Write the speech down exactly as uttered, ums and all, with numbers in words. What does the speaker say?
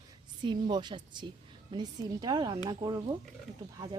সিম বসাচ্ছি, মানে সিমটা রান্না করব, একটু ভাজা।